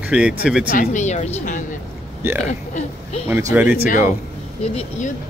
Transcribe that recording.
Creativity. Pass me your channel. Yeah, when it's ready to go. You.